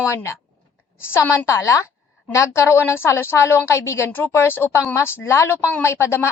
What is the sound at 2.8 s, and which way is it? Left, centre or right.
A woman's voice, left.